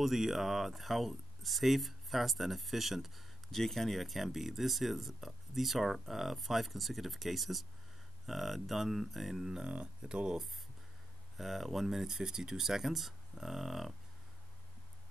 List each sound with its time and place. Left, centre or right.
0.0 s speech: centre
3.5 s speech: centre
9.7 s speech: right
11.3 s speech: centre